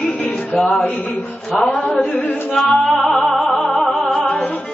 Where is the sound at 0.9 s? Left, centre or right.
Left.